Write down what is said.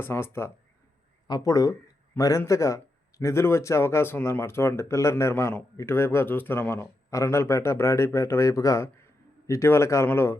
సంస్థ. అప్పుడు మరింతగా నిధులు వచ్చే అవకాశం ఉందన్నమాట. చూడండి, పిల్లర్ నిర్మాణం ఇటువైపుగా చూస్తున్నాం మనం. అరండల్పేట, బ్రాడీపేట వైపుగా ఇటీవల కాలంలో.